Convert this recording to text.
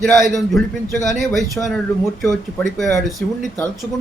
వజ్రాయుధం ఝుళిపించగానే వైశ్వానరుడు మూర్ఛ వచ్చి పడిపోయాడు. శివుణ్ణి తలుచుకుంటూ.